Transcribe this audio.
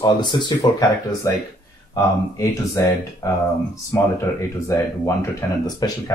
All the 64 characters like A to Z, small letter A to Z, 1 to 10, and the special